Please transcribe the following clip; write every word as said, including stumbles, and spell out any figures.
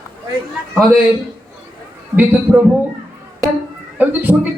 আমাদের বিদ্যুৎ প্রভু এবং তিনি সঙ্গীত।